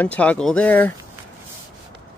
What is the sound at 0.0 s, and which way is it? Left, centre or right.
Speech, centre.